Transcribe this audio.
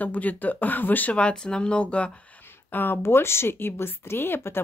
Будет вышиваться намного больше и быстрее, потому